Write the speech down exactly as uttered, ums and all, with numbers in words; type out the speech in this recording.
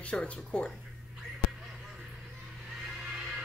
Sure it's recording.